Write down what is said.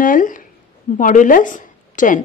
Modulus 10.